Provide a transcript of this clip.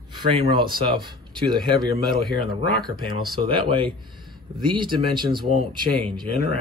frame rail itself to the heavier metal here on the rocker panel, so that way these dimensions won't change in or